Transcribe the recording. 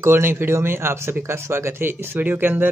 एक और नई वीडियो में आप सभी का स्वागत है। इस वीडियो के अंदर।